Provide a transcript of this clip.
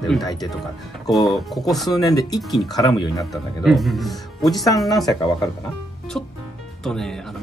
で歌い手とか、こうここ数年で一気に絡むようになったんだけど、おじさん何歳かわかるかな？ちょっとね。